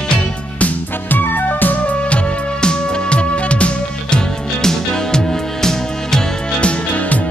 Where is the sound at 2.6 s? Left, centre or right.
Left.